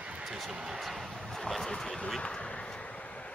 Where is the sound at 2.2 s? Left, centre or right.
Left.